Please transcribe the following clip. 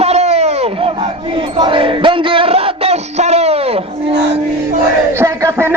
ছাড়ে, বেনজিররা দেশ ছাড়ে, শেখ হাসিনা।